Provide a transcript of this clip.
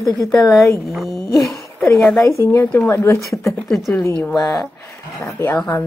1 juta lagi. Ternyata isinya cuma 2 juta 75. Tapi alhamdulillah.